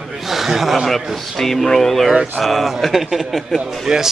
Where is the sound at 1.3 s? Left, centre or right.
Centre.